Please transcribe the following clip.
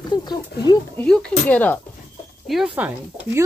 You can come. You can get up. You're fine. You.